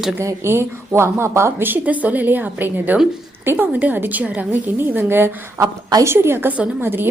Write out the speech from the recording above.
இருக்க, ஏன் உன் அம்மா அப்பா விஷயத்த சொல்லலையா அப்படின்னதும் தீபா வந்து அதிர்ச்சி ஆகிறாங்க. என்ன இவங்க ஐஸ்வர்யாக்கா சொன்ன மாதிரியே.